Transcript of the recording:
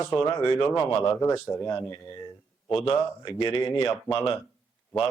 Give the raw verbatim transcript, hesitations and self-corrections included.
Sonra öyle olmamalı arkadaşlar. Yani e, o da gereğini yapmalı.